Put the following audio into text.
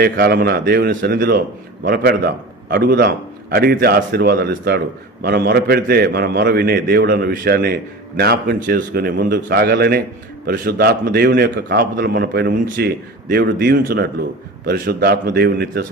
కాలమున దేవుని సన్నిధిలో మొరపెడదాం, అడుగుదాం. అడిగితే ఆశీర్వాదాలు ఇస్తాడు. మనం మొరపెడితే మన మొర వినే దేవుడు అన్న విషయాన్ని జ్ఞాపకం చేసుకుని ముందుకు సాగాలని, పరిశుద్ధాత్మ దేవుని యొక్క కాపుదల మన పైన ఉంచి దేవుడు దీవించున్నట్లు పరిశుద్ధాత్మ దేవుని నిత్య.